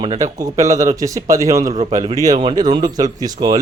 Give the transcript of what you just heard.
అంటే ఒక్కొక్క పిల్ల ధర వచ్చేసి 1500 రూపాయలు. విడిగా ఇవ్వండి, రెండు కలిపి తీసుకోవాలి.